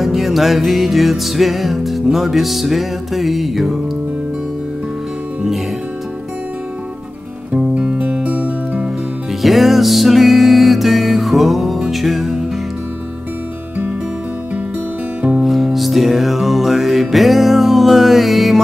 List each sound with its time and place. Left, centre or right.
0.0 s music: centre
7.5 s music: centre
8.0 s music: right
9.4 s music: centre
15.4 s music: centre